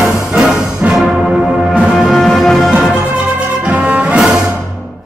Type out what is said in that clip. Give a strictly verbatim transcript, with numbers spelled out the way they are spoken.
(no speech)